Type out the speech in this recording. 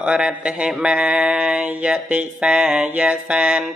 Puratthimāya disāya